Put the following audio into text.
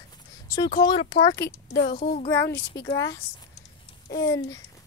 So we call it a park. The whole ground used to be grass. And